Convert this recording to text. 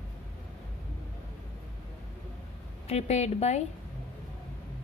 Prepared by.